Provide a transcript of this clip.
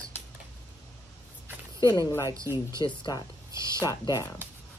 Feeling like you just got shot down.